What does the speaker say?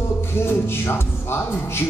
Che ci fa il